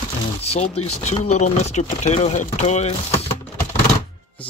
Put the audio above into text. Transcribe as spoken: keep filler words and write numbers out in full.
And sold these two little Mister Potato Head toys. This